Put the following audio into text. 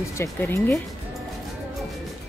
Check करेंगे।